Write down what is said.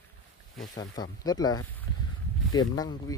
Một sản phẩm rất là tiềm năng quý vị.